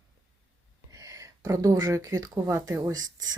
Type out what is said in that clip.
Продовжую квіткувати ось.